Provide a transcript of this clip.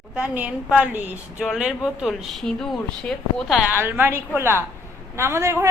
কোথায় nail polish, জলের বোতল, সিঁদুর, সে কোথায়, আলমারি খোলা না আমাদের ঘরে।